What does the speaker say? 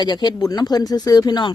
อยากเฮ็ดบุญนำเพิ่นซื่อๆ พี่น้อง